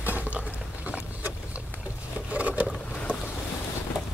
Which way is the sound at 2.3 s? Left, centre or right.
Right.